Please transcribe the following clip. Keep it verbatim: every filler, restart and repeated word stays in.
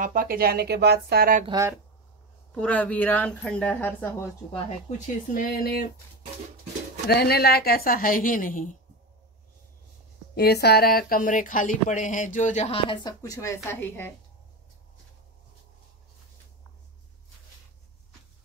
पापा के जाने के बाद सारा घर पूरा वीरान खंडहर सा हो चुका है। कुछ इसमें रहने लायक ऐसा है ही नहीं। ये सारा कमरे खाली पड़े हैं, जो जहाँ है सब कुछ वैसा ही है।